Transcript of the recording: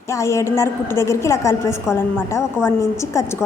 ఆ 7.5 కుట్టు దగ్గరికి ఇలా కలిపేసుకోవాలన్నమాట. ఒక 1 ఇంచ్ ఖర్చు.